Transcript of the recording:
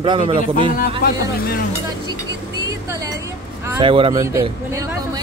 Temprano me lo comí. Uno chiquitito le di. Seguramente. Pero como